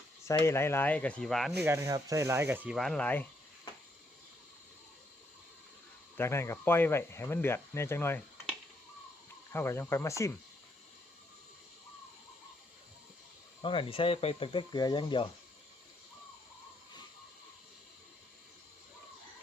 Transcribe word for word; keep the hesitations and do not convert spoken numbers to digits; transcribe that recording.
ใส่หลายๆก็สิหวานคือกันครับ ใส่หลายก็สิหวานหลาย จากนั้นก็ปล่อยไว้ให้มันเดือดแหน่จักหน่อย เราก็จั่งค่อยมาซิม เราก็สิใส่ไปตั้งแต่เกลืออย่างเดียว